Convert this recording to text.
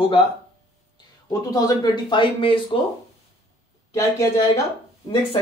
होगा वो 2025 में इसको क्या किया जाएगा, नेक्स्ट।